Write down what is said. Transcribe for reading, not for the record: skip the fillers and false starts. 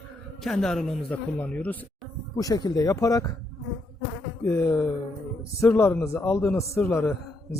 Kendi arılığımızda kullanıyoruz. Bu şekilde yaparak sırlarınızı, aldığınız sırları.